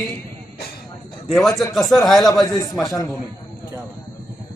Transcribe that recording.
देवाचं कसं राहायला पाहिजे स्मशानभूमी.